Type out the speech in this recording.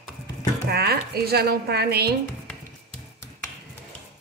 Tá? E já não tá nem.